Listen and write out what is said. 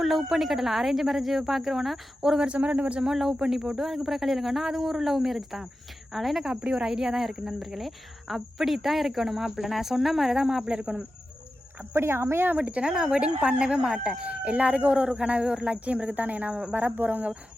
Love பண்ணி கட்டலாம். Arrange marriage பார்க்குறோன்னா ஒரு வருஷமோ 2 வருஷமோ லவ் பண்ணி போட்டு அதுக்கப்புறம் கல்யாணம் கட்டினா அதுவும் ஒரு லவ் மேரேஜ் தான். அதனால் எனக்கு அப்படி ஒரு ஐடியா தான் இருக்குது நண்பர்களே. அப்படி தான் இருக்கணும் மாப்பிள்ளை. நான் சொன்ன மாதிரி தான் மாப்பிள்ளை இருக்கணும். அப்படி அமையா விட்டுச்சுன்னா நான் வெட்டிங் பண்ணவே மாட்டேன். எல்லாருக்கும் ஒரு ஒரு கனவு, ஒரு லட்சியம் இருக்குது தானே. நான் வரப்போகிறவங்க.